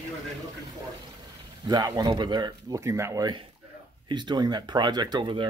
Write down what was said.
What are they looking for? That one over there, looking that way. Yeah. He's doing that project over there.